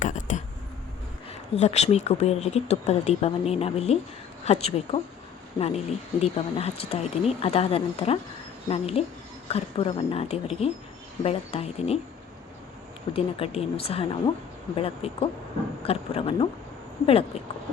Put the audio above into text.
ಆಗುತ್ತೆ. ಲಕ್ಷ್ಮೀ ಕುಬೇರರಿಗೆ ತುಪ್ಪದ ದೀಪವನ್ನೇ ನಾವಿಲ್ಲಿ ಹಚ್ಚಬೇಕು. ನಾನಿಲ್ಲಿ ದೀಪವನ್ನು ಹಚ್ಚುತ್ತಾ ಇದ್ದೀನಿ. ಅದಾದ ನಂತರ ನಾನಿಲ್ಲಿ ಕರ್ಪೂರವನ್ನು ದೇವರಿಗೆ ಬೆಳಗ್ತಾ ಇದ್ದೀನಿ. ಉದ್ದಿನ ಕಡ್ಡಿಯನ್ನು ಸಹ ನಾವು ಬೆಳಗಬೇಕು, ಕರ್ಪೂರವನ್ನು ಬೆಳಗಬೇಕು.